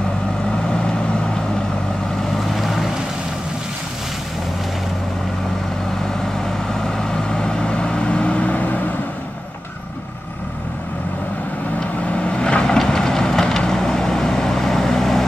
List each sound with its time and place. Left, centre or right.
2.3 s boat: centre
6.7 s vehicle: centre; by 8.8 s left
12.1 s vehicle: left; by 15.2 s centre